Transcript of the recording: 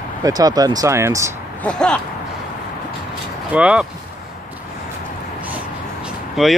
I taught that in science. Well, you